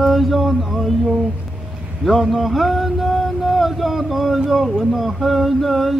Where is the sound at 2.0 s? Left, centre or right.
Centre.